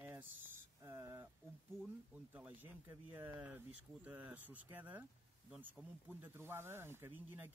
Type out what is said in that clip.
És un punt on la gent que havia viscut a Susqueda, doncs com un punt de trobada en què vinguin aquí.